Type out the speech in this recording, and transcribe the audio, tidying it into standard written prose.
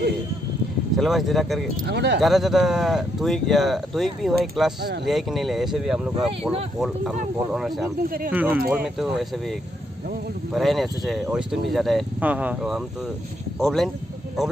Syllabus ज़्यादा करके ज़्यादा से ज़्यादा 2 वीक या 2 वीक भी हुआ है, क्लास लिया है कि नहीं लिया, ऐसे भी हम लोग का पोल, हम लोग पोल ऑनर्स है हम। तो पोल में तो ऐसे भी पढ़ाई नहीं अच्छे से और स्टूडेंट भी ज़्यादा है। हाँ, हाँ। तो हम तो ऑफलाइन।